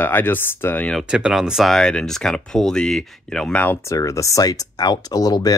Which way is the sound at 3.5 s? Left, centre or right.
Left.